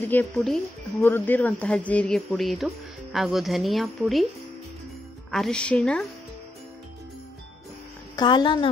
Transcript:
ಜೀರಿಗೆ ಪುಡಿ, ಹುರಿದಿರುವಂತಹ ಜೀರಿಗೆ ಪುಡಿ ಇದು, ಹಾಗೂ ಧನಿಯಾ ಪುಡಿ, ಅರಿಶಿಣ, ಕಾಲ.